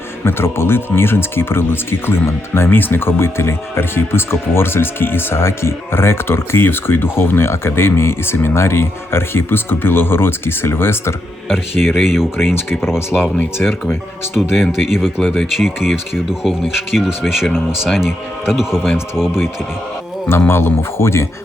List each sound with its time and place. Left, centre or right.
0.3 s speech: left
11.4 s speech: centre
14.8 s speech: centre
15.2 s speech: centre
15.6 s speech: centre
20.5 s speech: left